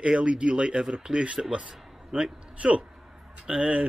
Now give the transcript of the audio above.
LED light I've replaced it with. Right, so